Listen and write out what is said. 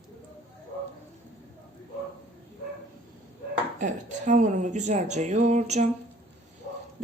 Evet, hamurumu güzelce yoğuracağım.